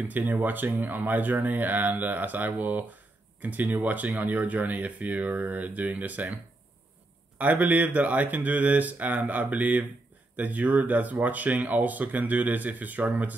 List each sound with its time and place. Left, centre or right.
0.3 s speech: right
7.3 s speech: right